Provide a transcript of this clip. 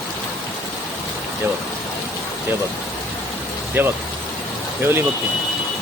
ते बघ, ते बघ, ते बघ, ठेवली बघ ती.